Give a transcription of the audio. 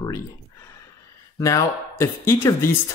Now, if each of these